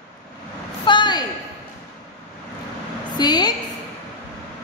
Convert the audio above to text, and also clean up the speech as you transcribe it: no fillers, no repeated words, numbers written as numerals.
5, 6.